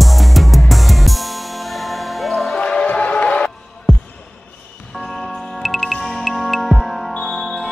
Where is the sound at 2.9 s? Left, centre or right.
Left.